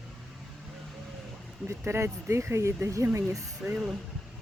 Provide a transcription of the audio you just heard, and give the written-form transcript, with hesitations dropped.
Вітерець дихає і дає мені силу.